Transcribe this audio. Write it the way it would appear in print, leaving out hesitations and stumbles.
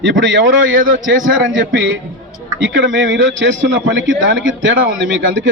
ఇప్పుడు ఎవరో ఏదో చేశారని చెప్పి ఇక్కడ మేము ఈరోజు చేస్తున్న పనికి దానికి తేడా ఉంది మీకు. అందుకే.